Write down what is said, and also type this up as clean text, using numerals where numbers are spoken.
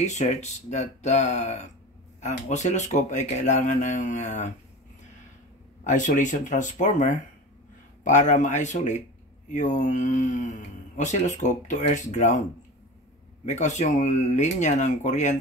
Research that ang oscilloscope ay kailangan ng isolation transformer para ma-isolate yung oscilloscope to earth ground because yung linya ng kuryente.